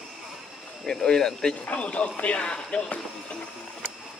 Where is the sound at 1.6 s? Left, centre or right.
Left.